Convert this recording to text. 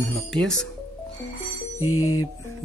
La pieza y